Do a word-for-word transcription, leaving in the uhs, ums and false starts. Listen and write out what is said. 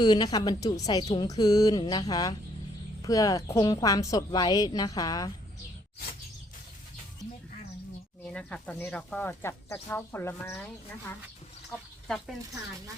คืนนะคะ บรรจุใส่ถุงคืนนะคะ เพื่อคงความสดไว้นะคะ นี่นะคะ ตอนนี้เราก็จับกระเช้าผลไม้นะคะ ก็จะเป็นถาดนะ